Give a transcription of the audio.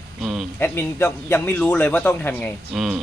อืม แอดมินยังไม่รู้เลยว่าต้องทำไง อืม